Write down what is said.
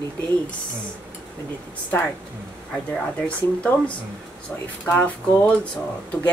Days? When did it start? Are there other symptoms? So if cough, cold, so together.